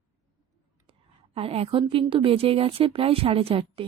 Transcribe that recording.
আর এখন কিন্তু বেজে গেছে প্রায় 4:30।